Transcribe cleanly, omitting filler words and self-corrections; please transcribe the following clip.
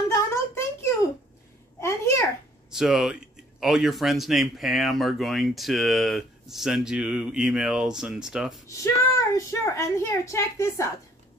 Donald, thank you. And here. So all your friends named Pam are going to send you emails and stuff? Sure, sure. And here, check this out.